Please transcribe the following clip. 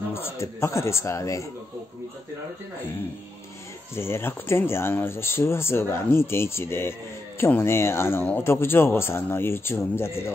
持つってバカですからね。うん。で、楽天で周波数が2.1で、今日もね、お得情報さんの YouTube 見たけど、